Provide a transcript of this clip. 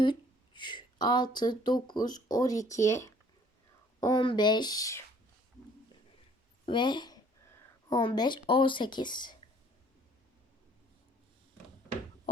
3, 6, 9, 12, 15 ve 15, 18.